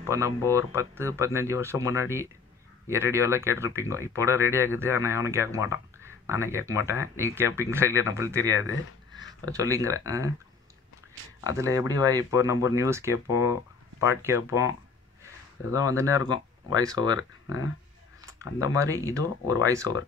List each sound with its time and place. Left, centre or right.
0.0 s speech: centre
11.4 s speech: centre
15.9 s speech: centre
17.2 s speech: left
18.2 s speech: centre